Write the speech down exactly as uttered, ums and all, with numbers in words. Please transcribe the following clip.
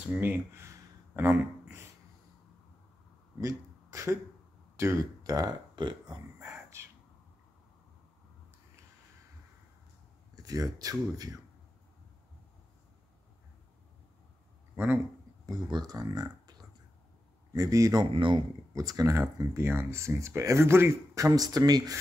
To me, and I'm, we could do that, but imagine if you had two of you. Why don't we work on that, beloved? Maybe you don't know what's gonna happen beyond the scenes, but everybody comes to me.